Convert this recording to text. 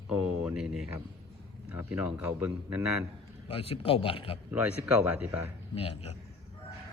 โอ้ นี่นี่ครับเอาพี่น้องเขาเบิ่งนาน 119 บาทครับ ๆ119 บาทติป่า แม่นครับ